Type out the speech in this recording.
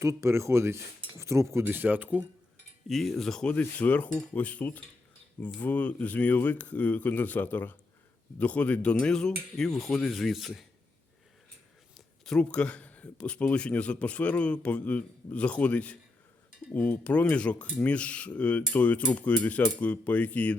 Тут переходить в трубку десятку і заходить зверху ось тут в змійовик конденсатора. Доходить донизу і виходить звідси. Трубка сполучення з атмосферою заходить у проміжок між тою трубкою десяткою, по якій